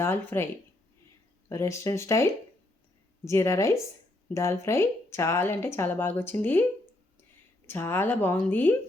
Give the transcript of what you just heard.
Dal fry restaurant style jeera rice dal fry చాలా అంటే చాలా బాగా వచ్చింది, చాలా బాగుంది.